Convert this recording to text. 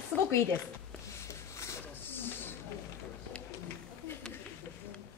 すごくいいです。